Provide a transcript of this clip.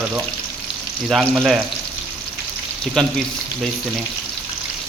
ಅದು ಇದಾದಮೇಲೆ chicken piece ಬೇಯಿಸ್ತೀನಿ.